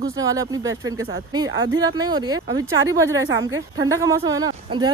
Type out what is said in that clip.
घुसने वाले अपनी बेस्ट फ्रेंड के साथ। नहीं आधी रात नहीं हो रही है, अभी 4 ही बज रहे हैं शाम के, ठंडा का मौसम है ना, अंधेरा।